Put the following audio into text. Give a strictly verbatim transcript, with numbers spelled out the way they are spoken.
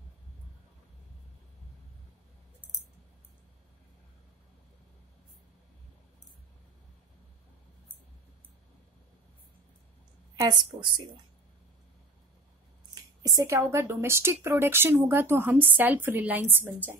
as possible. इससे क्या होगा, डोमेस्टिक प्रोडक्शन होगा तो हम सेल्फ रिलायंस बन जाएंगे।